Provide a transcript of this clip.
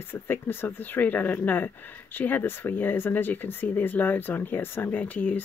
It's the thickness of the thread, I don't know. She had this for years, and as you can see, there's loads on here, so I'm going to use